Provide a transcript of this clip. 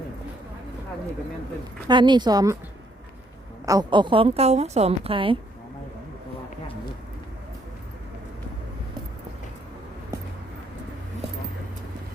ร้านนี้ก็แม่นเป็น ร้านนี้ซ่อม เอาของเก่ามาซ่อมขาย ของใหม่ของแต่ว่าแข้งอยู่